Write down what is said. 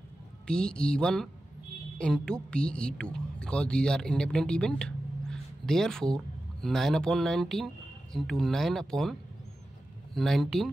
PE1 into PE2, because these are independent event. Therefore 9 upon 19 into 9 upon 19.